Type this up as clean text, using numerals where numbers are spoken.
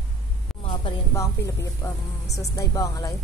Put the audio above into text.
មកបរៀនបងពីរបៀបសួស្តីបងឥឡូវ។